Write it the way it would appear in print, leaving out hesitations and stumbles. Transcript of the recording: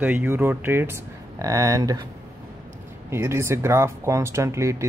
The euro trades, and here is a graph. Constantly it